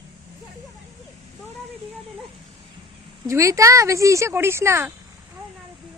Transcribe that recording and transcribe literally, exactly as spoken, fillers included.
জুইতা, বেশি ইসে করিস না।